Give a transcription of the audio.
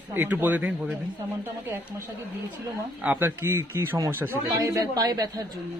একটু বলে দিন, বলে দিন। সামানটা আমাকে এক মাস আগে দিয়েছিল মা। আপনার কি কি সমস্যা ছিল? পায়ে ব্যথার জন্য।